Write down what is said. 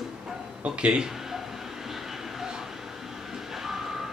Ok.